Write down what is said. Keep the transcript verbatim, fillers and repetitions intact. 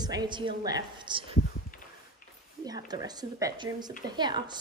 This way to your left, you have the rest of the bedrooms of the house.